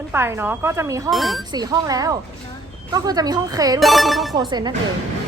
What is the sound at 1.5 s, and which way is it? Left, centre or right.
Speech, centre.